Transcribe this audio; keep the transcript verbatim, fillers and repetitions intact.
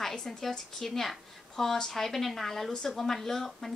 Essential Kit เนี่ย พอใช้ไปนานๆแล้วรู้สึกว่ามันเริ่มมัน